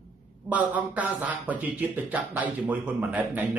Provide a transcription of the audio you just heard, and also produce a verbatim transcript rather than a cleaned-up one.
បើអង្គការសហប្រជាជាតិទៅចាប់ដៃជាមួយហ៊ុនម៉ាណែតថ្ងៃ។